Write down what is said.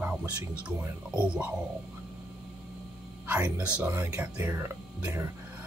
Machines going overhaul. Hiding the Sun got their.